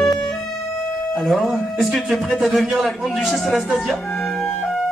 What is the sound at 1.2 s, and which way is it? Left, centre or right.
Music, centre.